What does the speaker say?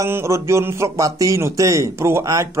រថយន្តស្រុកបាទីនោះទេ ព្រោះអាច